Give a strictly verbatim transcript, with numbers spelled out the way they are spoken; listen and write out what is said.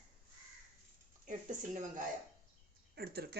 எட்டு சின்ன வெங்காயம் எடுத்திருக்கேன்.